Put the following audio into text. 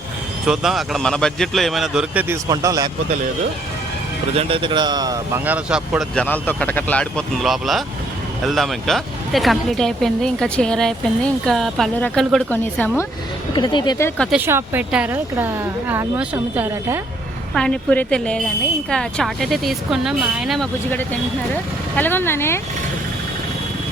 చూద్దాం, అక్కడ మన బడ్జెట్లో ఏమైనా దొరికితే తీసుకుంటాం, లేకపోతే లేదు. ప్రజెంట్ అయితే ఇక్కడ బంగారం షాప్ కూడా జనాలతో కటకటలు ఆడిపోతుంది లోపల. వెళ్దాం ఇంకా. అయితే కంప్లీట్ అయిపోయింది, ఇంకా చీర అయిపోయింది, ఇంకా పలు రకాలు కూడా కొనేసాము. ఇక్కడైతే ఇదైతే కొత్త షాప్ పెట్టారు, ఇక్కడ ఆల్మోస్ట్ అమ్ముతారట. పానీపూరి అయితే లేదండి. ఇంకా చాట్ అయితే తీసుకున్నాం. మా ఆయన మా బుజ్జిగడ తింటున్నారు. ఎలాగుందని?